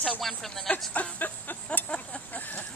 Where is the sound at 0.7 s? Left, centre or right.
Left.